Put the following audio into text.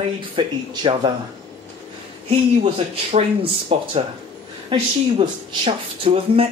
Made for each other. He was a trainspotter, and she was chuffed to have met